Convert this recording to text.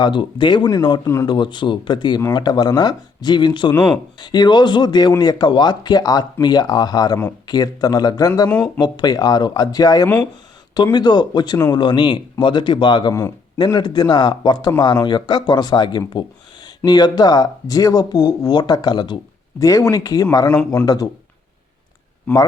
కాదు, దేవుని నోటి నుండి వచ్చు ప్రతి మాట వలన జీవించును. ఈరోజు దేవుని యొక్క వాక్య ఆత్మీయ ఆహారము కీర్తనల గ్రంథము 36 అధ్యాయము 9వ వచనంలోని మొదటి భాగము, నిన్నటి దిన వర్తమానం యొక్క కొనసాగింపు. నీ యొద్ద జీవపు ఊట కలదు, దేవునికి మరణం ఉండదు.